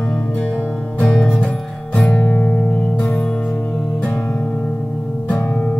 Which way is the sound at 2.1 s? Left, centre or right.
Left.